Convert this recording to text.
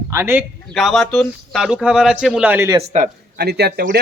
अनेक गावातून तालुकाभराचे मुलं आलेले असतात आणि त्या तेवढ्या.